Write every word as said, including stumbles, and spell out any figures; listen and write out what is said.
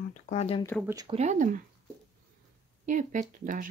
Вот, укладываем трубочку рядом и опять туда же.